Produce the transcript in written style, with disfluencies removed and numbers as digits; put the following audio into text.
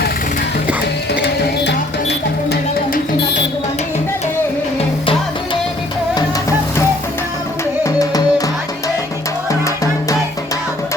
రాచరికపు మెడవంచిన తెగువ నీదలే, రాజులేని పోరాటం చేసినావులే.